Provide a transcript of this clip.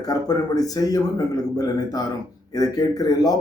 கற்பனைப்படி செய்யவும் எங்களுக்கு பலனை தாரும். இதை கேட்கிற எல்லா